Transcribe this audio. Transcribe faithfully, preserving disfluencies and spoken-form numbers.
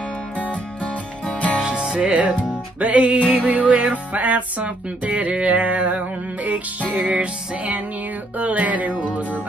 She said, baby, when I find something better, I'll make sure to send you a letter. Was a